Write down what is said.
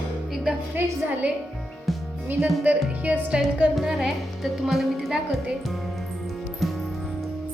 एकदा फ्रेश झाले मी, नंतर हेअरस्टाईल करणार आहे, तर तुम्हाला मी ते दाखवते.